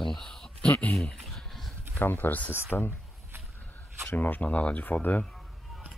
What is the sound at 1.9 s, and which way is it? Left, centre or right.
Speech, left.